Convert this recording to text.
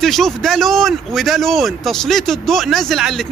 تشوف ده لون وده لون، تسليط الضوء نازل على الاثنين.